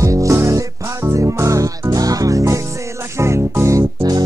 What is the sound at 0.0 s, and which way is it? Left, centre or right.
Music, right.